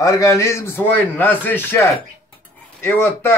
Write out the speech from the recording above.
Организм свой насыщать. И вот так.